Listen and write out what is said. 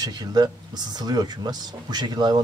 Şekilde ısıtılıyor kümes. Bu şekilde hayvan.